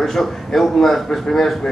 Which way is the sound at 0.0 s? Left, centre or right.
Centre.